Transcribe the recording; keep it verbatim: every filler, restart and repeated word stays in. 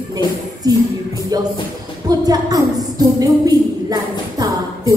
Serious. Put your hands to the wheel and start the